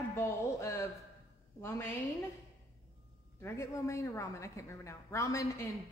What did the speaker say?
A bowl of lo mein. Did I get lo mein or ramen? I can't remember now. Ramen and